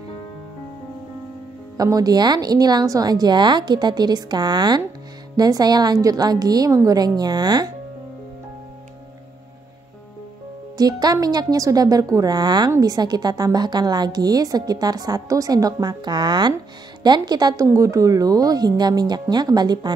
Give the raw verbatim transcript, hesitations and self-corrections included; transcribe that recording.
Kemudian ini langsung aja kita tiriskan dan saya lanjut lagi menggorengnya. Jika minyaknya sudah berkurang, bisa kita tambahkan lagi sekitar satu sendok makan dan kita tunggu dulu hingga minyaknya kembali panas.